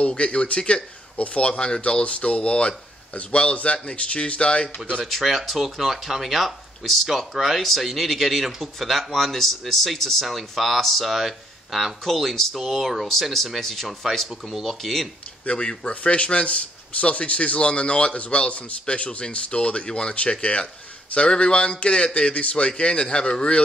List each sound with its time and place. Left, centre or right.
0.1 s a man's voice: left
1.1 s speech: left
5.0 s speech: centre
15.4 s a man's voice: left